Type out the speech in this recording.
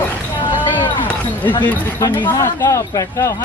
เฮ้ยเคยมี59 89